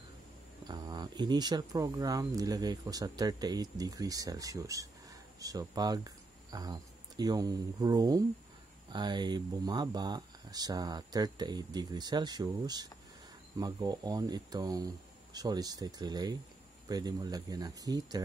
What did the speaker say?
Initial program, nilagay ko sa 38 degrees Celsius. So, pag yung room ay bumaba sa 38 degrees Celsius, mag-on itong solid state relay. Pwede mo lagyan ng heater.